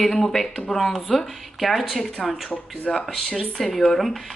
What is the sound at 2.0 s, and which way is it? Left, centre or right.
Speech, centre.